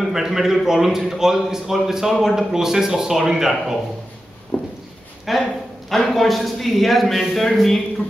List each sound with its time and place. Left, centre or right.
0.0 s a man's voice: centre
5.3 s a man's voice: centre